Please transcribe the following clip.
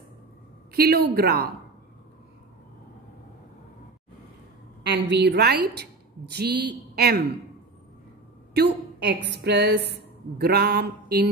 kilogram. And we write GM to express gram in